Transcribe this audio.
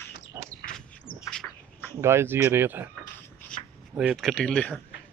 Guys ये रेत है, रेत के टीले हैं।